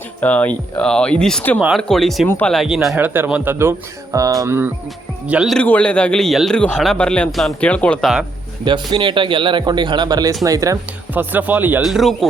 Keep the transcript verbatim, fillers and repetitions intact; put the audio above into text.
ಆ, ಆ, ಇದಿಷ್ಟು ಮಾಡ್ಕೊಳ್ಳಿ ಸಿಂಪಲ್ ಆಗಿ ನಾ ಹೇಳ್ತಾ ಇರುವಂಥದ್ದು. ಆಮ್, ಎಲ್ರಿಗೂ ಒಳ್ಳೇದಾಗಲಿ, ಎಲ್ರಿಗೂ ಹಣ ಬರಲಿ ಅಂತ ನಾನು ಕೇಳ್ಕೊಳ್ತಾ, ಡೆಫಿನೆಟಾಗಿ ಎಲ್ಲರ ಅಕೌಂಟಿಗೆ ಹಣ ಬರಲಿ ಸ್ನೇಹಿತರೆ. First of all ಎಲ್ಲರೂ ಕೂಡ.